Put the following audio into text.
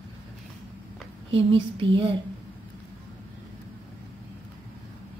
Hemisphere.